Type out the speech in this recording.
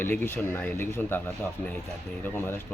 Allegation নাই, allegation থাকলে তো আপনি আইতাতে এরকম অ্যারেস্ট।